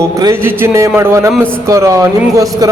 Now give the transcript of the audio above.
Crazy ಚಿಹ್ನೆ ಮಾಡುವ ನಮಸ್ಕಾರ. ನಿಮಗೋಸ್ಕರ.